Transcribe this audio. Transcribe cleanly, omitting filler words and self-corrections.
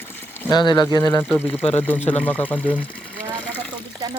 Yan, nilagyan nilang tubig para doon sila makakan doon. Wala na ka tubig.